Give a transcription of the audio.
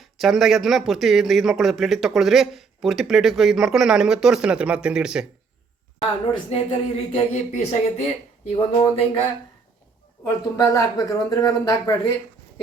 ಚಂದಾಗಿ ಅದನ್ನ ಪೂರ್ತಿ ಇದು ಇದು ಮಾಡ್ಕೊಳ್ಳೋದು, ಪ್ಲೇಟಿಗೆ ತೊಗೊಳಿದ್ರಿ. ಪೂರ್ತಿ ಪ್ಲೇಟಿಗೆ ಇದು ಮಾಡ್ಕೊಂಡು ನಾನು ನಿಮ್ಗೆ ತೋರಿಸ್ತೀನಿ ಹತ್ರ ಮತ್ತೆ ಹಿಂದಿಡಿಸಿ. ನೋಡಿ ಸ್ನೇಹಿತರೆ, ಈ ರೀತಿಯಾಗಿ ಪೀಸ್ ಆಗೈತಿ. ಈಗ ಒಂದೊಂದು ಹಿಂಗೆ ಒಳಗೆ ತುಂಬ ಎಲ್ಲ ಹಾಕ್ಬೇಕ್ರಿ, ಒಂದ್ರ ಮೇಲೆ ಒಂದು ಹಾಕ್ಬೇಡ್ರಿ.